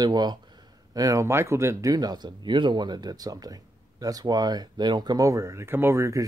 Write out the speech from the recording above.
Well, you know, Michael didn't do nothing. You're the one that did something. That's why they don't come over here. They come over here because